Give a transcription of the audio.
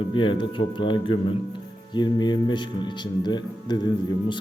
Bir yerde toprağa gömün. 20-25 gün içinde dediğiniz gibi.